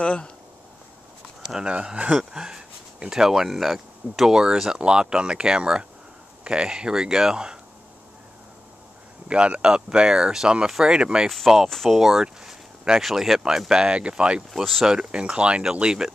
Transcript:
I know. You can tell when the door isn't locked on the camera. Okay, here we go. Got up there, so I'm afraid it may fall forward. It actually hit my bag if I was so inclined to leave it.